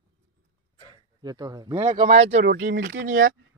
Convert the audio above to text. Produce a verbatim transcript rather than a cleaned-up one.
ये तो है। बिना कमाए तो रोटी मिलती नहीं है।